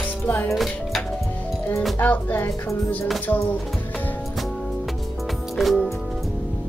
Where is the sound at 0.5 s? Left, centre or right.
Centre.